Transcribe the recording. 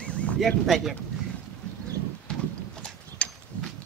એક ઉતાર એક.